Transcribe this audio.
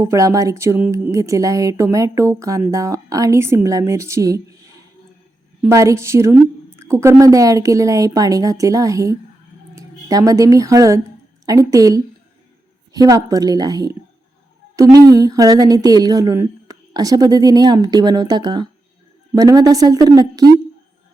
भोपळा बारीक चिरून घेतलेला आहे. टोमॅटो, कांदा आणि सिमला मिरची बारीक चिरून कुकरमध्ये ॲड केलेला आहे. पाणी घातलेलं आहे. त्यामध्ये मी हळद आणि तेल हे वापरलेलं आहे. तुम्हीही हळद आणि तेल घालून अशा पद्धतीने आमटी बनवता का? बनवत असाल तर नक्की.